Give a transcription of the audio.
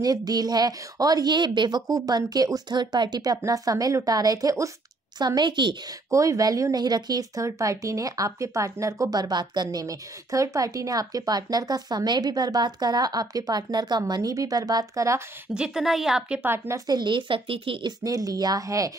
Deal है और ये बेवकूफ़ बन के उस थर्ड पार्टी पे अपना समय लुटा रहे थे। उस समय की कोई वैल्यू नहीं रखी इस थर्ड पार्टी ने आपके पार्टनर को बर्बाद करने में। थर्ड पार्टी ने आपके पार्टनर का समय भी बर्बाद करा, आपके पार्टनर का मनी भी बर्बाद करा। जितना ये आपके पार्टनर से ले सकती थी इसने लिया है।